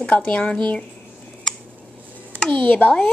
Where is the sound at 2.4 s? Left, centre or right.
Centre.